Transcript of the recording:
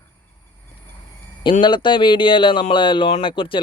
ഇന്നലത്തെ വീഡിയോയിൽ നമ്മൾ ലോണിനെക്കുറിച്ച്.